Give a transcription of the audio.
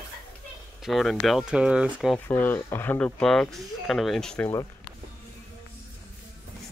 Jordan Deltas going for $100. Kind of an interesting look.